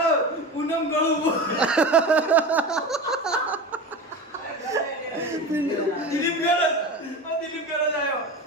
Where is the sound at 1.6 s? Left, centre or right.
Centre.